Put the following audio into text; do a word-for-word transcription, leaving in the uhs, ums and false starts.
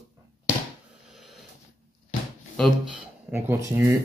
Hop, on continue.